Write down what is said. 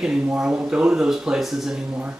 Anymore. I won't go to those places anymore.